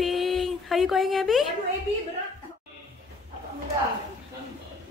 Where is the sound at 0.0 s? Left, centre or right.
Centre.